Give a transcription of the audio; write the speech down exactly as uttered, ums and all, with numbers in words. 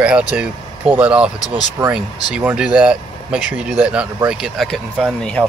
How to pull that off. It's a little spring, so you wanna do that. Make sure you do that not to break it. I couldn't find any how.